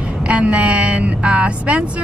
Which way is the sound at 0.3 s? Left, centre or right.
Right.